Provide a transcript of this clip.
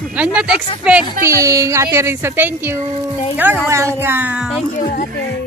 I'm not expecting, Ate Risa. Thank you. You're welcome. Thank you, Ate.